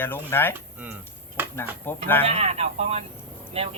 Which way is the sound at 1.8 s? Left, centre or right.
Centre.